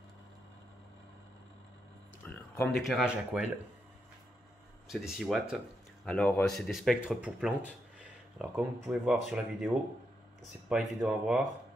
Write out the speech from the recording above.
Rampe d'éclairage Aquael, c'est des 6 watts. Alors c'est des spectres pour plantes. Alors comme vous pouvez voir sur la vidéo, c'est pas évident à voir.